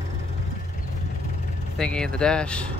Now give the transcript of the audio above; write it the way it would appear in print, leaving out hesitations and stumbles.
Thingy in the dash.